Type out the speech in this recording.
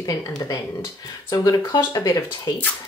Pin and the bend. So I'm going to cut a bit of tape.